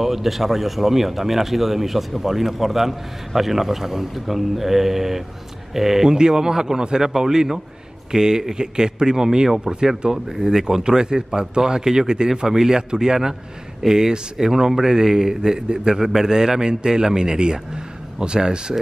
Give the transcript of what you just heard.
Desarrollo solo mío, también ha sido de mi socio Paulino Jordán, ha sido una cosa Un día vamos a conocer a Paulino, que es primo mío, por cierto, de Contrueces, para todos aquellos que tienen familia asturiana, es un hombre de verdaderamente la minería. O sea, es